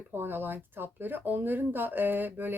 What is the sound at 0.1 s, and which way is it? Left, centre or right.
Speech, right.